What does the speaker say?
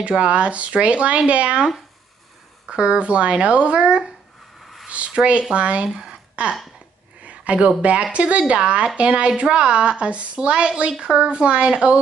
Draw a straight line down, curved line over, straight line up. I go back to the dot and I draw a slightly curved line